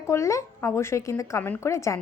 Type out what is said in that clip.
করলে অবশ্যই কিন্তু কমেন্ট করে জানিও।